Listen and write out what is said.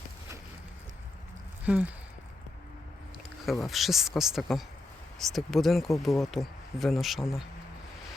Chyba wszystko z tych budynków było tu wynoszone.